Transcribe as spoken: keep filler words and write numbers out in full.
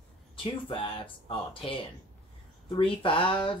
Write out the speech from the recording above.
Two fives are ten. Three fives.